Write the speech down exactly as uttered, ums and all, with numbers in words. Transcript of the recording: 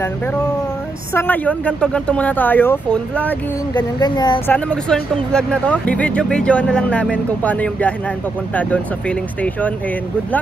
Pero sa ngayon, ganto-ganto muna tayo, phone vlogging, ganyan-ganyan. Sana magustuhan itong vlog na to. Bi-video-video na lang namin kung paano yung biyahe namin papunta doon sa filling station, and good luck.